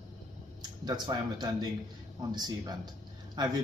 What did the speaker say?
That's why I'm attending on this event. I will